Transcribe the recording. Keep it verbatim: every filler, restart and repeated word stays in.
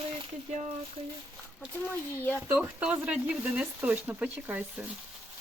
Велике дякую. А це мої. Хто хто зрадів, Денис точно, почекай, син.